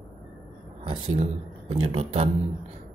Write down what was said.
Hasil penyedotan.